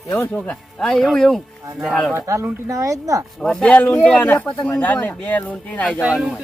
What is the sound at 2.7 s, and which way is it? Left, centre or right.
Speech, right.